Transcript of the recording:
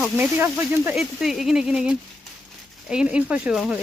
হোক, মেথি গাছ পর্যন্ত এই তো তুই এগিন এগিন এগিন এগিন ইন পশু।